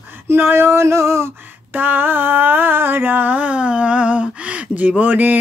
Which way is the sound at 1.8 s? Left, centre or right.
Right.